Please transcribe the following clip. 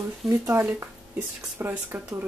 Металлик из Fix Price, который.